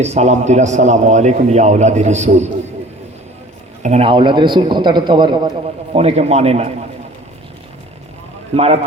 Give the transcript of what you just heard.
সালাম দিল, আসসালামু আলাইকুম ইয়া আওলাদে রসুল। এখানে আওলাদ রসুল কথাটা তো আবার অনেকে মানে না। মারা।